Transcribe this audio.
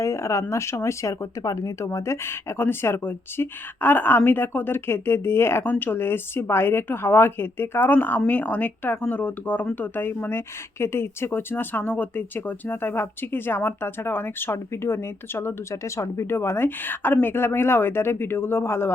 রান্নার সময় শেয়ার করতে পারিনি তোমাদের, এখন শেয়ার করছি। আর আমি দেখো ওদের খেতে দিয়ে এখন চলে এসেছি বাইরে একটু হাওয়া খেতে, কারণ আমি অনেকটা এখন রোদ গরম তো, তাই মানে খেতে ইচ্ছে করছে না, স্নানও করতে ইচ্ছে করছে না। তাই ভাবছি কি যে আমার তাছাড়া অনেক শর্ট ভিডিও নেই, তো চলো দু চারটে শর্ট ভিডিও বানাই। আর মেঘলা মেঘলা ওয়েদারে ভিডিওগুলো ভালো।